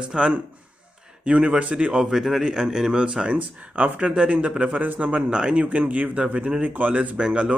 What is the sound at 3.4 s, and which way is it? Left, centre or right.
Speech, right.